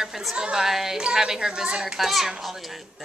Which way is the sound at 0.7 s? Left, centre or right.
Centre.